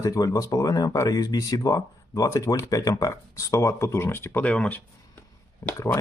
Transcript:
Вольт 2,5 А, USB-C 2, 20 вольт 5 ампер, 100 Вт потужності. Подивимось. Відкриваємо.